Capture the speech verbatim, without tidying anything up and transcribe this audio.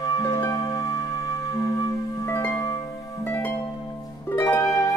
(no speech)